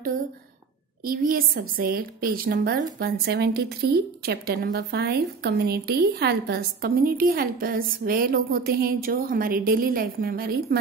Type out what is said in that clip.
EVS subject, page number 173, chapter number 5, community helpers. Community helpers वे लोग होते हैं जो हमारी डेली लाइफ में हमारी